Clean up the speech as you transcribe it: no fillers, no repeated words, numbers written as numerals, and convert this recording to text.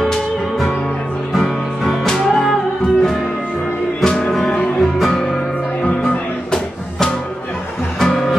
(no speech)